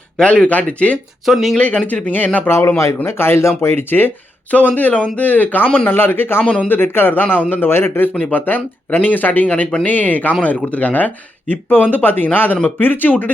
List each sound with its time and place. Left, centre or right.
0.2 s speech: left
0.4 s speech: left
1.2 s speech: centre
1.6 s speech: left
2.0 s speech: left
2.5 s speech: left
3.6 s a man's voice: left
4.5 s speech: left
5.9 s a man's voice: left
6.4 s speech: left
6.7 s a man's voice: left
7.5 s a man's voice: left
8.1 s speech: left